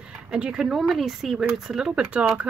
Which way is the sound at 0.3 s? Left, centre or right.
Centre.